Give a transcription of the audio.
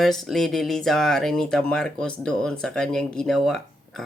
First Lady Liza Araneta Marcos doon sa kanyang ginawa.